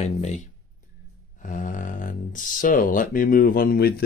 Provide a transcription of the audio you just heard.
Me. And so let me move on with